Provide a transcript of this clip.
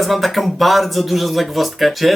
Mam taką bardzo dużą zagwozdkę, czy ja